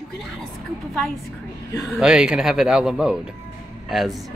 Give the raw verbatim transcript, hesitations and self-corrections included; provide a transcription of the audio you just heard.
You can add a scoop of ice cream. Oh yeah, you can have it a la mode, as.